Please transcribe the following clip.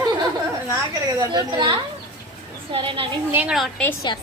నాకే కదా. సూపరా? సరేనండి, నేను కూడా ఒకటి టేస్ట్ చేస్తాను.